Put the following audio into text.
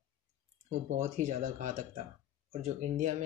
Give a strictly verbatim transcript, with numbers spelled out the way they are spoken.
वो बहुत ही ज़्यादा घातक था। और जो इंडिया में।